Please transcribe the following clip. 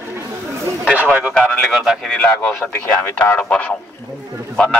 त्यसो भएको कारणले गर्दाखेरि लागु औषधदेखि हामी टाढो बसौँ भन्न।